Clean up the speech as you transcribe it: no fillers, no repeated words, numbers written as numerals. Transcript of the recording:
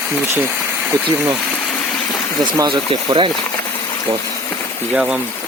Мені ще потрібно засмажити форель. От. Я вам.